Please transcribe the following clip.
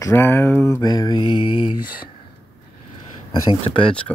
Strawberries. I think the birds got